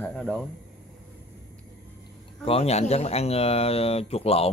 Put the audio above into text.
Thể là đói. Con nhà anh chắc nó ăn chuột lộn.